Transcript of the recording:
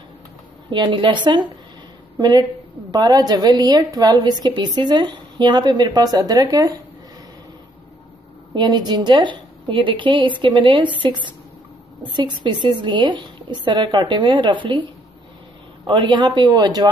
यानी लहसुन, मैंने 12 जवे लिए, 12 इसके पीसेस हैं। यहाँ पे मेरे पास अदरक है यानी जिंजर, ये देखिए इसके मैंने 6 पीसेस लिए, इस तरह काटे हुए हैं रफली। और यहाँ पे वो अजवाइन।